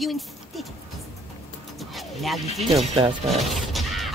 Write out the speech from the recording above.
You in stitches. Now you see Get him fast, fast.